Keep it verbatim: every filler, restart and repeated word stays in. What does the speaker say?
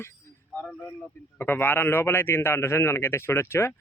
వారం రోజుల్లో. ఒక వారం లోపల అయితే ఇంత ఉంటుంది ఫ్రెండ్స్. మనకైతే చూడొచ్చు.